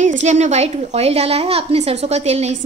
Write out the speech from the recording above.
इसलिए हमने white oil डाला है, आपने सरसों का तेल नहीं।